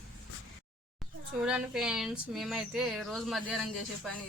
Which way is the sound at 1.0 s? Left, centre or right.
Centre.